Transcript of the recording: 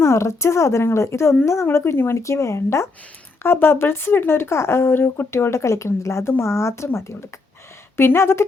നിറച്ച് സാധനങ്ങൾ. ഇതൊന്നും നമ്മുടെ കുഞ്ഞുമണിക്ക് വേണ്ട. ആ ബബിൾസ് വിടുന്ന ഒരു കുട്ടികളുടെ കളിക്കുന്നില്ല, അത് മാത്രം മതി അവൾക്ക്. പിന്നെ അതൊക്കെ.